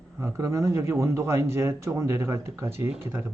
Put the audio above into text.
그러면은 여기 온도가 이제 조금 내려갈 때까지 기다려.